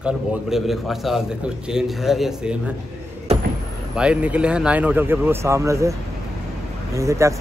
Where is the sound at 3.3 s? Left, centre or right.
Centre.